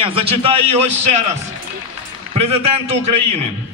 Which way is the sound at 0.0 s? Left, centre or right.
Centre.